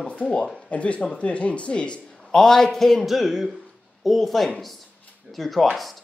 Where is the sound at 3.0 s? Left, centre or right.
Centre.